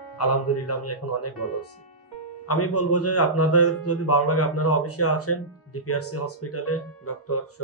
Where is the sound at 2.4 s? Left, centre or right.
Left.